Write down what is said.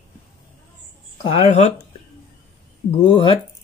Car hut, go hut.